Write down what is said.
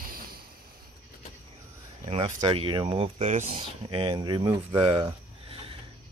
And after you remove this and remove the